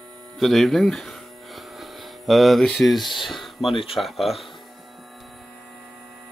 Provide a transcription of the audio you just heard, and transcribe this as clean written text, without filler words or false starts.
Good evening. This is Money Trapper.